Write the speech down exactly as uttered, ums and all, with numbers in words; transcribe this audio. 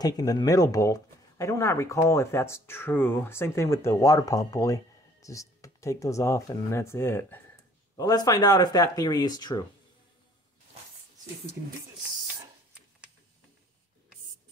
taking the middle bolt. I do not recall if that's true. Same thing with the water pump pulley. Just take those off and that's it. Well, let's find out if that theory is true. Let's see if we can do this.